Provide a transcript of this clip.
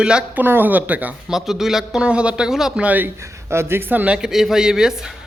2,15,000 টাকা, মাত্র 2,15,000 টাকা হলো আপনার এই Gixxer naked FI ABS।